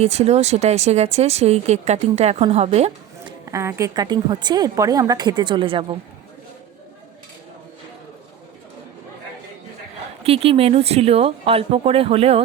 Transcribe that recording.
দিয়েছিল সেটা এসে গেছে, সেই কেক কাটিংটা এখন হবে। কেক কাটিং হচ্ছে, এরপরে আমরা খেতে চলে যাব। কি কি মেনু ছিল অল্প করে হলেও।